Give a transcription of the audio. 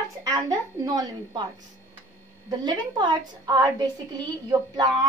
And the non-living parts. The living parts are basically your plant.